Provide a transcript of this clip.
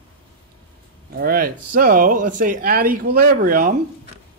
All right, so let's say at equilibrium,